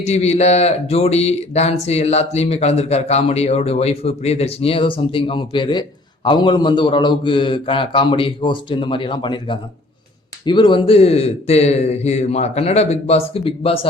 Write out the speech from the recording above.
டிவியில் ஜோடி டான்ஸு எல்லாத்துலேயுமே கலந்துருக்காரு. காமெடி. அவருடைய ஒய்ஃபு பிரியதர்ஷினி ஏதோ சம்திங் அவங்க பேர். அவங்களும் வந்து ஓரளவுக்கு காமெடி ஹோஸ்ட் இந்த மாதிரியெல்லாம் பண்ணியிருக்காங்க. இவர் வந்து கன்னடா பிக் பாஸ்க்கு பிக் பாஸ்.